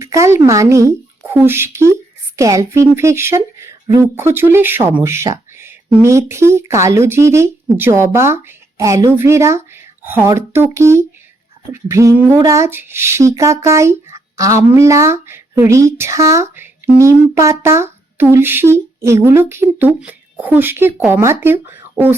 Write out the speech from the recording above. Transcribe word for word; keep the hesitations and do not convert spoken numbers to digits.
শীতকাল মানেই খুশকি, স্ক্যাল্প ইনফেকশন, রুক্ষ চুলের সমস্যা। মেথি, কালো জিরে, জবা, অ্যালোভেরা, হর্তকি, ভৃঙ্গরাজ, শিকাকাই, আমলা, রিঠা, নিমপাতা, তুলসী এগুলো কিন্তু খুশকি কমাতেও ও।